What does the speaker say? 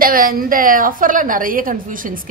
இந்த ஆஃபரில் நிறைய கன்ஃபியூஷன்ஸ்.